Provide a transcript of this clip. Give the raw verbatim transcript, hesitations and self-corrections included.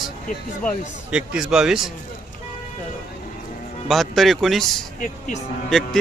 एकतीस बावीस. एकतीस बावीस. बहात्तर एकोणीस. एकतीस. एकतीस.